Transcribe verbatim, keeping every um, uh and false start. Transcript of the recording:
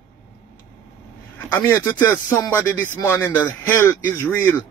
I'm here to tell somebody this morning that hell is real.